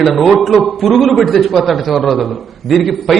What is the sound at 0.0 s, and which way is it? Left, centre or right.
A man's voice, centre.